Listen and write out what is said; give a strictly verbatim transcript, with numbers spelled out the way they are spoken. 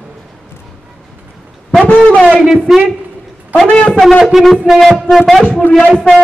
Babaoğlu ailesi Anayasa Mahkemesi'ne yaptığı başvuruya ise